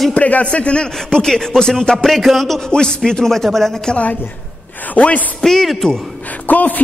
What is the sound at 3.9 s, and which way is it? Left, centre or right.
A woman's voice, left.